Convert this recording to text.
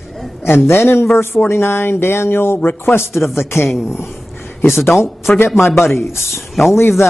And then in verse 49, Daniel requested of the king. He said, don't forget my buddies. Don't leave them.